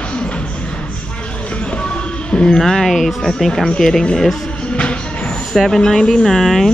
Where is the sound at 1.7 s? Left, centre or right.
Left.